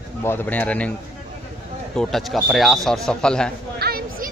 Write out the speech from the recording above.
बहुत बढ़िया running to touch का प्रयास और सफल है।